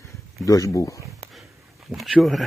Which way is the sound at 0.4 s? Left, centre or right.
Left.